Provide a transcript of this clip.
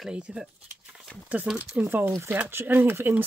That doesn't involve the actual anything.